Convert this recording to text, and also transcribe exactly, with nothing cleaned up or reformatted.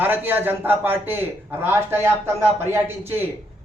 Bharatiya Janata party రాష్ట్ర వ్యాప్తంగా పర్యటించి.